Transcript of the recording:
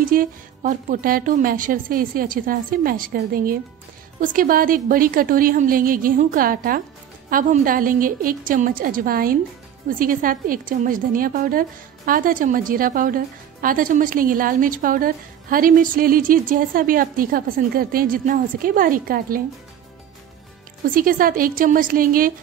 लीजिए और potato masher से इसे अच्छी तरह से मैश कर देंगे। उसके बाद एक बड़ी कटोरी हम लेंगे गेहूं का आटा। अब हम डालेंगे 1 चम्मच अजवाइन, उसी के साथ 1 चम्मच धनिया पाउडर, आधा चम्मच जीरा पाउडर, आधा चम्मच लेंगे लाल मिर्च पाउडर, हरी मिर्च ले लीजिए, जैसा भी आप तीखा पसंद करते हैं, जितना हो सके बारीक काट लें। उसी के साथ 1 चम्मच लेंगे।